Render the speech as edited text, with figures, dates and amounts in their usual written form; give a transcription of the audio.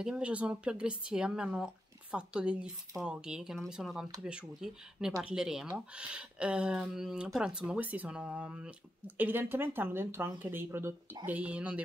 Che invece sono più aggressivi, a me hanno fatto degli sfoghi che non mi sono tanto piaciuti, ne parleremo. Però insomma questi sono, evidentemente hanno dentro anche dei prodotti, non dei